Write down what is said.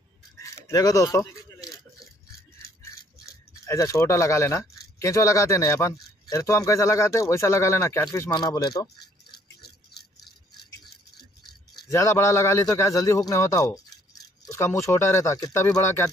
देखो दोस्तों, ऐसा छोटा लगा लेना, केंचुआ लगाते नहीं अपन, अर्थवर्म कैसा लगाते वैसा लगा लेना। कैटफिश मारना बोले तो ज़्यादा बड़ा लगा ले तो क्या जल्दी हुक नहीं होता वो, उसका मुंह छोटा रहता, कितना भी बड़ा कैट।